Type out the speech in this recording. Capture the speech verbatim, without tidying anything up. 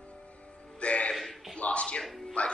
Than last year by.